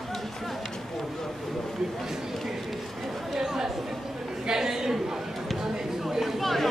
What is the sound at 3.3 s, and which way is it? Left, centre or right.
Chatter, centre.